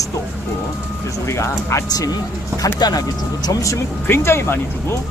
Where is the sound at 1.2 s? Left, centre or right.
Left.